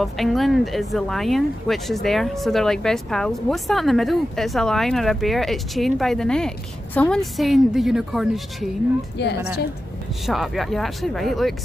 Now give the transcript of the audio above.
Of England is the lion, which is there, so they're like best pals. What's that in the middle? It's a lion or a bear. It's chained by the neck. Someone's saying the unicorn is chained. Yeah, it's chained. Shut up, you're actually right. Look.